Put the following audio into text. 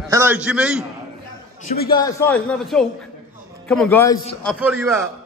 Hello, Jimmy. Should we go outside and have a talk? Come on, guys. I'll follow you out.